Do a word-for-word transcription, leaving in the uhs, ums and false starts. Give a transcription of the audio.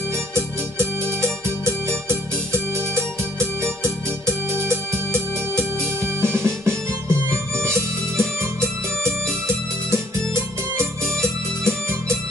(no speech)